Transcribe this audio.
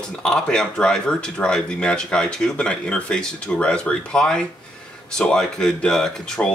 An op-amp driver to drive the Magic iTube, and I interfaced it to a Raspberry Pi so I could control